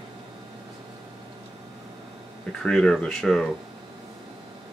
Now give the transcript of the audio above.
The creator of the show.